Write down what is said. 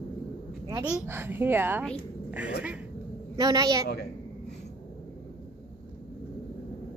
Ready? Yeah. Ready? No, not yet. Okay.